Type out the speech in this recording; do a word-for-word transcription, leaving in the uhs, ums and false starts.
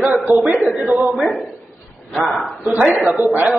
Cô biết rồi chứ tôi không biết. À, tôi thấy là cô khỏe hơn.